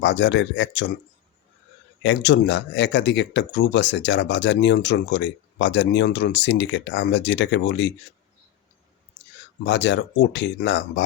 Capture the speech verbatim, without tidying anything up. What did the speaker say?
বাজারের একজন একজন না, একাধিক একটা গ্রুপ আছে যারা বাজার নিয়ন্ত্রণ করে, বাজার নিয়ন্ত্রণ সিন্ডিকেট, আমরা যেটাকে বলি বাজার ওঠে না।